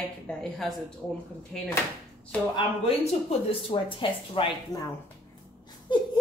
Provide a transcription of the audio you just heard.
That it has its own container. So I'm going to put this to a test right now.